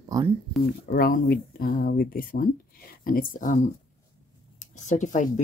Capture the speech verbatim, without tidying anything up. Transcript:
On round with uh, with this one, and it's um certified.